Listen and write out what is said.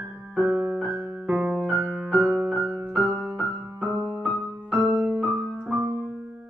(no speech)